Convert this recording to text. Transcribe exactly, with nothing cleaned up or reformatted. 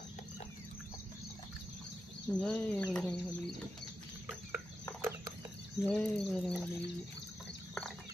Jai Bajrangbali, Jai Bajrangbali.